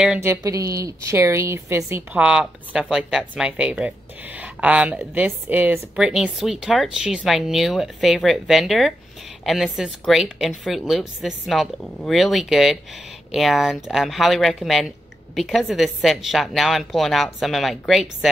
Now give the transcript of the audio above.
Serendipity, Cherry, Fizzy Pop, stuff like that's my favorite. This is Brittany's SweetTarts. She's my new favorite vendor. And this is Grape and Fruit Loops. This smelled really good and highly recommend. Because of this scent shot, now I'm pulling out some of my grape scent.